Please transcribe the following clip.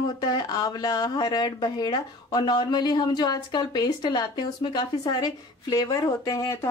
होता है आंवला, हरड़, बहेड़ा। और नॉर्मली हम जो आजकल पेस्ट लाते हैं उसमें काफी सारे फ्लेवर होते हैं, तो।